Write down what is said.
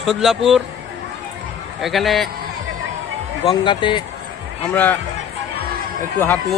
সদলাপুর, এখানে গঙ্গাতে আমরা একটু হাত মুখ।